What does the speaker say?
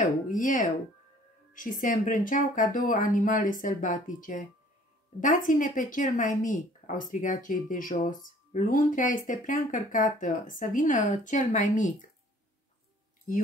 Eu, eu!" Și se îmbrânceau ca două animale sălbatice. Dați-ne pe cel mai mic, au strigat cei de jos. Luntrea este prea încărcată, să vină cel mai mic.